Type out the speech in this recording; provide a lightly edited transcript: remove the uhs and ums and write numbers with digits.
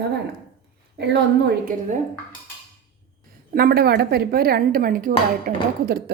അതാണ്, വെള്ളമൊന്നും ഒഴിക്കരുത്. നമ്മുടെ വടപ്പരിപ്പ് 2 മണിക്കൂറായിട്ടുണ്ട് കുതിർത്ത്.